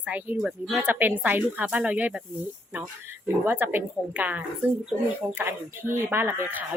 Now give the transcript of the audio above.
ไซต์ให้ดูแบบนี้ไม่ว่าจะเป็นไซต์ลูกค้าบ้านเราย่อยแบบนี้เนาะหรือว่าจะเป็นโครงการ ซึ่งตุ๊กมีโครงการอยู่ที่บ้านระเบียงขาว